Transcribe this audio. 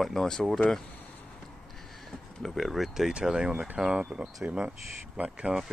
Quite nice order. A little bit of red detailing on the car, but not too much. Black carpet.